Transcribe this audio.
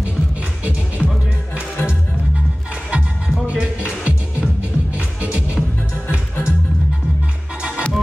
Ok. Ok.